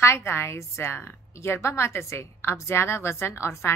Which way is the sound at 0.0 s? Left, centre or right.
Left.